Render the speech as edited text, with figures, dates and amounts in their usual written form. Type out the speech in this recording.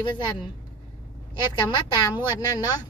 ว่าซั่น แอดก็มาตามงวดนั่นเนาะ